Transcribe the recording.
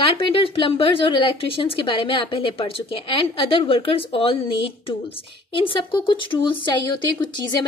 Carpenters, plumbers और electricians के बारे में आप पहले पढ़ चुके हैं। And other workers all need tools. इन सबको कुछ टूल्स चाहिए होते हैं, कुछ चीजें।